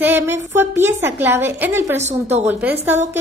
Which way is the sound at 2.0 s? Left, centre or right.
Right.